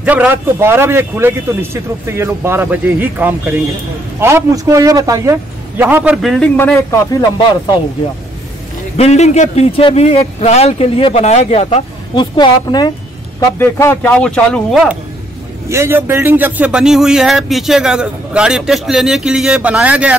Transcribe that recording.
जब रात को 12 बजे खुलेगी तो निश्चित रूप से ये लोग 12 बजे ही काम करेंगे। आप मुझको ये बताइए, यहाँ पर बिल्डिंग बने एक काफी लंबा अरसा हो गया, बिल्डिंग के पीछे भी एक ट्रायल के लिए बनाया गया था, उसको आपने कब देखा, क्या वो चालू हुआ? ये जो बिल्डिंग जब से बनी हुई है, पीछे गाड़ी टेस्ट लेने के लिए बनाया गया।